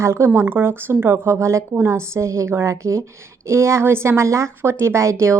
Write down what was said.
ভালকৈ মন কৰকচোন দৰ্শক ফালে কোন আছে সেইগৰাকী। এয়া হৈছে আমাৰ লাখপতি বাইদেউ।